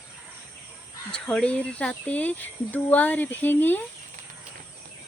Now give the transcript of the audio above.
ঝড়ের রাতে দুয়ার ভেঙে।